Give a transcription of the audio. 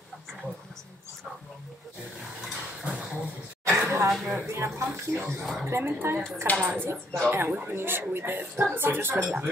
We have green pumpkin, clementine, calamansi, and we finish with the citrus.